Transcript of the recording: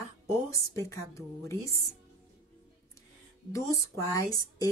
os pecadores, dos quais